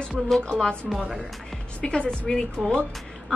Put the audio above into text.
Will look a lot smaller just because it's really cold.